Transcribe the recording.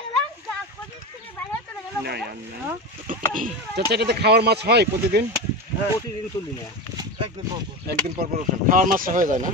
চাচা, এটাতে খাওয়ার মাছ হয় প্রতিদিন? প্রতিদিন তুলি না, একদিন পর পর। একদিন পর পর ওঠেন, খাওয়ার মাছ হয়ে যায় না?